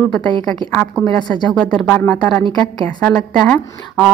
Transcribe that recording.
बताइएगा कि आपको मेरा सजा हुआ दरबार माता रानी का कैसा लगता है। और।